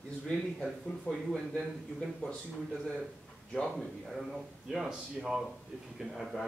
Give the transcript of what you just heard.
is really helpful for you, and then you can pursue it as a job maybe. I don't know. Yeah, see how if you can add value.